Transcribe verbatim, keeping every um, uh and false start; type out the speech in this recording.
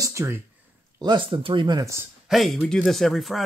History. Less than three minutes. Hey, we do this every Friday.